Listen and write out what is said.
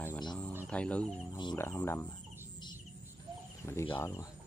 Mà nó thấy lưới không đâm, mình đi gỡ luôn.